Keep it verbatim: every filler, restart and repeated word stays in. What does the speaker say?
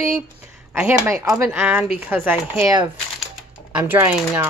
I have my oven on because I have, I'm drying uh,